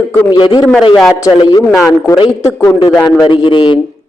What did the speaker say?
இருக்கும் எதிர்மறை ஆற்றலையும் நான் குறைத்து கொண்டுதான் வருகிறேன்.